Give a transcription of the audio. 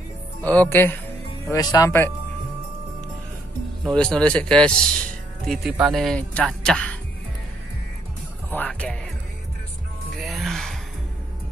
Oke, wis sampai. Nulis-nulis guys, titipane cacah. Oke.